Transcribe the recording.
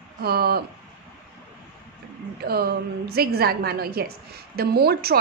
Zigzag manner. Yes, the more